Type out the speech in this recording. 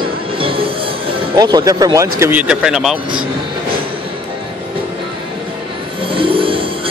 Also, different ones give you different amounts.